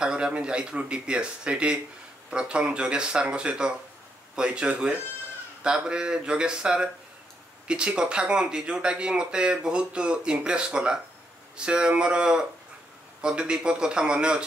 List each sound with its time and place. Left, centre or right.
0.0 s speech: centre